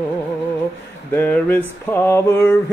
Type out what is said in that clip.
There is power.